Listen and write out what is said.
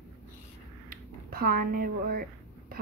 Ponivore.